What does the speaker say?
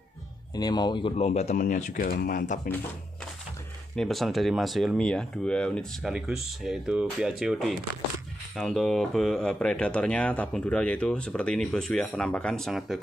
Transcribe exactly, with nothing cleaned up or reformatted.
Ini mau ikut lomba temennya juga, mantap ini. Ini pesan dari Mas Hilmi ya, dua unit sekaligus, yaitu P A C O D. Nah, untuk predatornya tabung dural yaitu seperti ini bosku ya, penampakan sangat bagus.